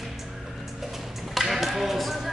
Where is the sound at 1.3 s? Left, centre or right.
Centre.